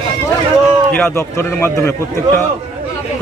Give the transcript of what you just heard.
ক্রীড়া দপ্তরের মাধ্যমে প্রত্যেকটা।